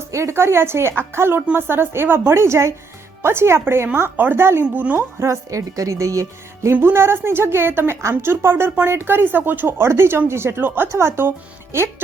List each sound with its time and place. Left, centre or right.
0.1 s speech: right
4.9 s a woman's voice: right
6.7 s speech: right